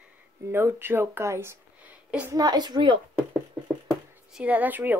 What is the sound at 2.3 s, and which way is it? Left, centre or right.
Speech, right.